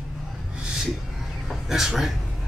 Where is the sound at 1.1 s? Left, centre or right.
Centre.